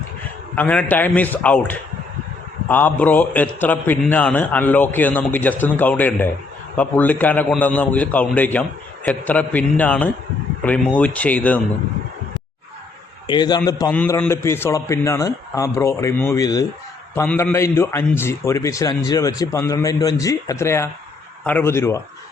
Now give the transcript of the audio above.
അങ്ങനെ time is out. ആ bro എത്ര പിന്നാണ് അൺലോക്ക് ചെയ്തെന്ന് നമുക്ക് ജസ്റ്റ് ഒന്ന് കൗണ്ട് ചെയ്യണ്ടേ? അപ്പോൾ പുള്ളിക്കാരനെ കൊണ്ടുവന്ന് നമുക്ക് കൗണ്ട് ചെയ്യിക്കാം, എത്ര പിന്നാണ് റിമൂവ് ചെയ്തതെന്ന്. ഏതാണ്ട് 12 പീസോളം പിന്നാണ് ആ ബ്രോ റിമൂവ് ചെയ്തത്. 12 × 5, ഒരു പീസിന് 5 രൂപ വെച്ച് 12 × 5 എത്രയാ? 60 രൂപ.